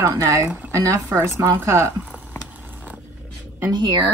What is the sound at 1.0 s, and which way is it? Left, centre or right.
Speech, right.